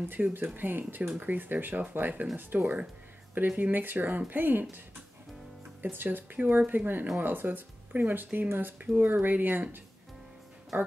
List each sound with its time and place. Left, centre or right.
0.1 s speech: right